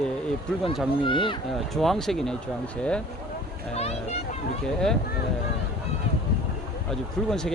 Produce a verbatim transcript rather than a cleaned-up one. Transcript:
이 붉은 장미, 어, 주황색이네요. 주황색. 에, 이렇게 에, 아주 붉은색.